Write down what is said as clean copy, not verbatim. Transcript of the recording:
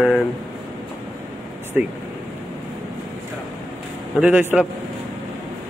Stick. Ano dito, strap?